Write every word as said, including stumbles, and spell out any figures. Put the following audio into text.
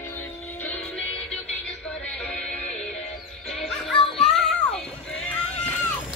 Two middle fingers for the haters.